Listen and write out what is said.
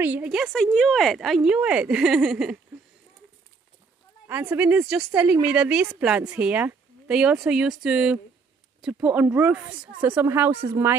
Yes, I knew it. I knew it. And Sabine is just telling me that these plants here, they also used to put on roofs. So some houses might